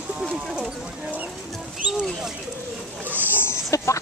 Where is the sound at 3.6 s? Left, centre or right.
Left.